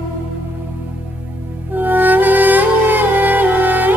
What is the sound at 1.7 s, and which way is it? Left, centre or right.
Music, right.